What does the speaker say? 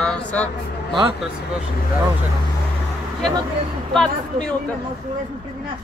Sad, malo pre su došli, da čekam. Jedno 20 minuta.